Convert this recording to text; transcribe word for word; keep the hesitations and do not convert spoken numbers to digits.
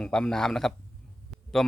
ปั๊มน้ำนะครับ ตัว